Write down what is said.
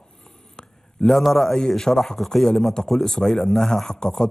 لا نرى أي إشارة حقيقية لما تقول إسرائيل أنها حققته.